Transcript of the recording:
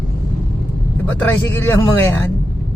Diba tricycle yung mga yan?